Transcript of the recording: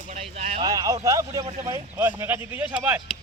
હા, આઉટ થયા ગુડિયા પડશે ભાઈ. બસ, મેઘા જીતી ગયો, શાબાશ.